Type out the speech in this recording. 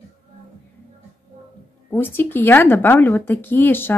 Кустики я добавлю вот такие